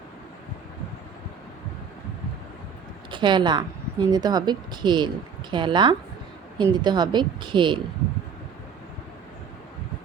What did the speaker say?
খেলা হিন্দিতে হবে খেল। খেলা হিন্দিতে হবে খেল।